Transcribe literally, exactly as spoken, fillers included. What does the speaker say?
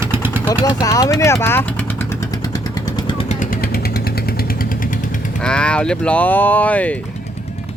คนสาวๆไหมเนี่ยป๋า อ้าวเรียบร้อย